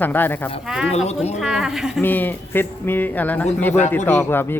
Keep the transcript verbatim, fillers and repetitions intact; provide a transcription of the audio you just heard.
สั่งได้นะครับ ค่ะขอบคุณค่ะ มีเฟซมีอะไรนะ มีเบอร์ติดต่อเผื่อมี